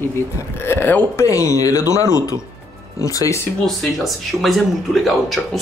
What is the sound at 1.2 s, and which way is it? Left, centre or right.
Speech, left.